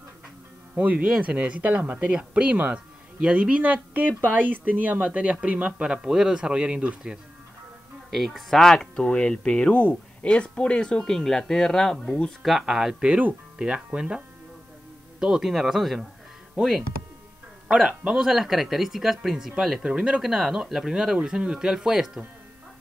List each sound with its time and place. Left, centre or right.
0.7 s speech: right
2.5 s speech: right
3.2 s speech: centre
6.0 s speech: centre
8.1 s speech: centre
12.4 s speech: centre
17.7 s speech: centre
20.2 s speech: centre